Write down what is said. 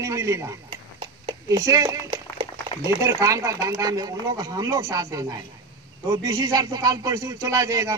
नहीं मिलेगा। इसे लीडर काम का धंधा में उन लोग हम लोग साथ देना है। तो बीसी सर तो कल परसों चला जाएगा।